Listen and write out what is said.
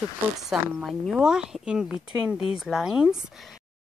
To put some manure in between these lines.